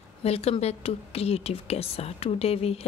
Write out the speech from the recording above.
Welcome back to Creative Qaisa. Today we